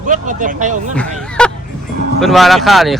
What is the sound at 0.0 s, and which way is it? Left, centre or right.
Speech, centre.